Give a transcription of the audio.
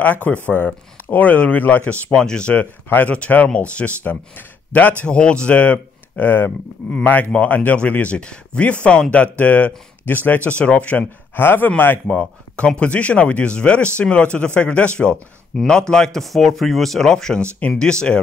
Aquifer, or a little bit like a sponge, is a hydrothermal system that holds the magma and then release it. We found that this latest eruption have a magma. Composition of it is very similar to the Fagradalsfjall, not like the four previous eruptions in this area.